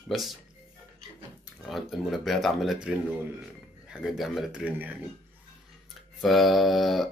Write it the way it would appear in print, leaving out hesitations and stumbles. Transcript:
بس المنبهات عماله ترن والحاجات دي عماله ترن يعني.